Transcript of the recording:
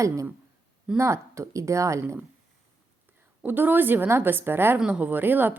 Надто ідеальним. У дорозі вона безперервно говорила.